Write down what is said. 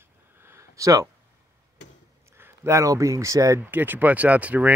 So, that all being said, get your butts out to the range.